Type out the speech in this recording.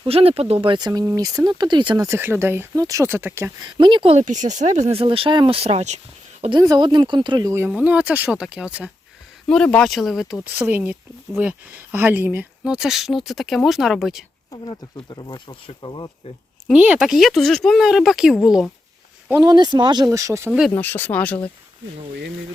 Уже не подобається мені місце. Ну, от подивіться на цих людей. Ну, от що це таке? Ми ніколи після себе не залишаємо срач. Один за одним контролюємо. Ну, а це що таке оце? Ну, рибачили ви тут, свині, ви галімі. Ну, це ж, ну, це таке можна робити? А вряд ли кто-то рыбачил с шоколадкой. Ні, так є, тут же ж повно рибаків було. Он вони смажили щось, он видно, що смажили. Не, ну, я имею в виду.